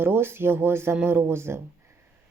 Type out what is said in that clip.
Мороз його заморозив.